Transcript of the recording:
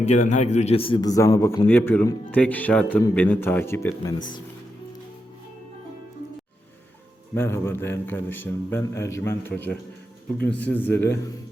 Gelen herkese ücretsiz yıldızname bakımını yapıyorum. Tek şartım beni takip etmeniz. Merhaba değerli kardeşlerim, ben Ercüment Hoca. Bugün sizlere